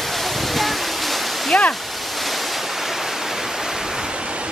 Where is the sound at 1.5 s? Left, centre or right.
Left.